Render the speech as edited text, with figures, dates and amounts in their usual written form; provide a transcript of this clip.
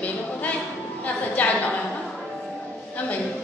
Mei mak the. Na sa jai mak e. Namei.